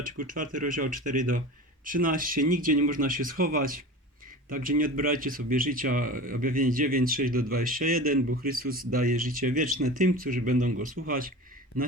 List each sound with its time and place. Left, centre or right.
0.0 s speech: right